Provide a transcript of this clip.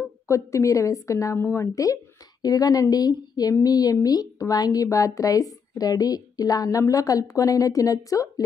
కొత్తిమీర వేసుకున్నాము అంటే ఇదిగోనండి yummy yummy vangibath rice ready. ఇలా అన్నంలో కలుపుకొనైనా తినచ్చు.